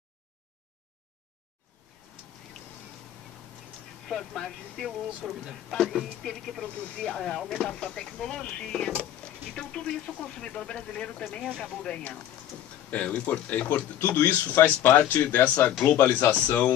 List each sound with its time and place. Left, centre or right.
4.1 s speech: centre
7.6 s speech: centre